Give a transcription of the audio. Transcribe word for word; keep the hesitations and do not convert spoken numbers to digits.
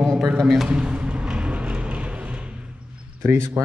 Um apartamento, hein? Três quartos.